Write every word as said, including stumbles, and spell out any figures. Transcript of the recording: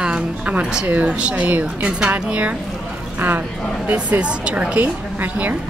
Um, I want to show you inside here. Uh, this is turkey right here.